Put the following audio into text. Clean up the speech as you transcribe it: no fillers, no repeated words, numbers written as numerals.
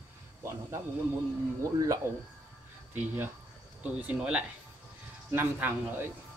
Bọn nó đã buôn buôn gỗ lậu. Thì tôi xin nói lại, năm thằng ấy.